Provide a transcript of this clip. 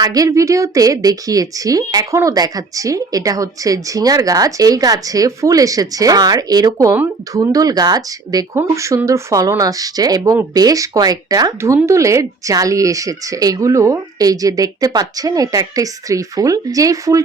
আগের ভিডিওতে দেখিয়েছি, এখনো দেখাচ্ছি। এটা হচ্ছে ঝিঙার গাছ। এই গাছে ফুল এসেছে। আর এরকম ধুন্দুল গাছ দেখুন, খুব সুন্দর ফলন আসছে এবং বেশ কয়েকটা ধুন্দুলের জালি এসেছে। এগুলো এই যে দেখতে পাচ্ছেন, এটা একটা স্ত্রী ফুল। যেই ফুল।